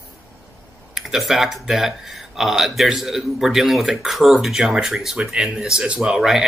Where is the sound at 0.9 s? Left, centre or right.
Centre.